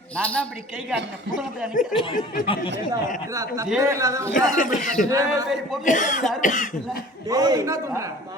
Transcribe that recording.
நான் தான் இப்படி கை காட்டுறேன், புடங்கத்தை நிக்கிறேன். பெரிய பொம்மை. என்ன சொல்ற?